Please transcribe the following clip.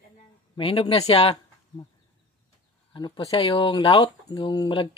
Mahinog na siya. Ano po siya, yung laot, yung malagkit.